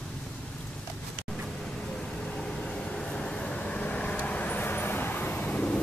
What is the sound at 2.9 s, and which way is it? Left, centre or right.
Vehicle, centre.